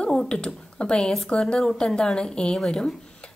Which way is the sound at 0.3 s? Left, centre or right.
Centre.